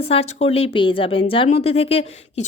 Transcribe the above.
Search করলেই পেয়ে যাবেন, যার মধ্যে থেকে কিছু।